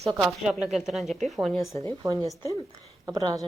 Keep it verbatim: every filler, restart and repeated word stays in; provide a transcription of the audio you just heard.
So coffee షాప్లోకి వెళ్తున్నా అని చెప్పి ఫోన్ చేస్తుంది. ఫోన్ చేస్తే అప్పుడు రాజు.